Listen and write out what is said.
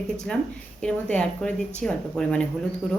রেখেছিলাম। এর মধ্যে অ্যাড করে দিচ্ছি অল্প পরিমাণে হলুদ গুঁড়ো।